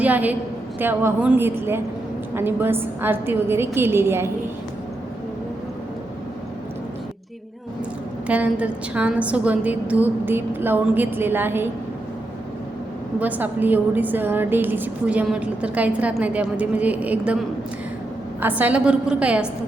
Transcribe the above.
आहेत त्या वाहून घेतल्या आणि बस आरती वगैरे केलेली आहे. त्यानंतर छान सुगंधित धूप दीप लावून घेतलेला आहे. बस आपली एवढीच डेलीची पूजा म्हटलं तर काहीच राहत नाही त्यामध्ये, म्हणजे एकदम असायला भरपूर काही असतं.